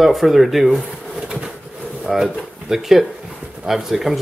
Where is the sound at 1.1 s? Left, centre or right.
Centre.